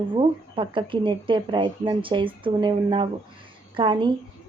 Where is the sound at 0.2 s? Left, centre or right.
Right.